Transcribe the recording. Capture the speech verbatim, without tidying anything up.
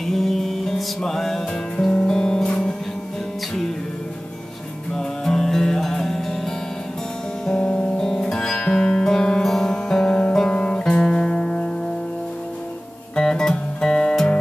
Me and smiled at the tears in my eyes.